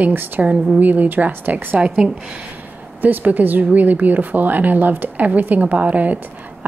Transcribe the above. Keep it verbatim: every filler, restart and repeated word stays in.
Things turn really drastic. So I think this book is really beautiful and I loved everything about it.